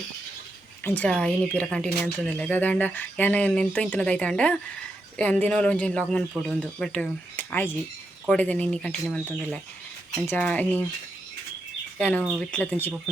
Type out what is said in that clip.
ಅಂಚ ಇನಿ ಪಿರ ಕಂಟಿನ್ಯೂ ಅಂತಂದಿಲ್ಲ. ದಾದಾಂಡ ಯಾನ್ ನೆಂತೊ ಇಂತನ ದಾಯ್ತಾಂಡ ಯಾನ್ ದಿನೋಲ ಒಂಜೊಂಜಿ ವ್ಲಾಗ್ ಮನ್ಪೊಡು ಉಂದು, ಬಟ್ ಆಯ್ಜಿ ಕೋಡೆದ ಇನಿ ಕಂಟಿನ್ಯೂ ಮಂತೊಂದುಲ್ಲೆ. ಅಂಚ ಇನಿ ಯಾನು ವಿಟ್ಲ ತಂಚಿ.